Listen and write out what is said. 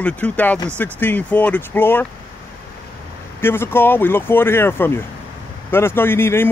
The 2016 Ford Explorer. Give us a call. We look forward to hearing from you. Let us know you need any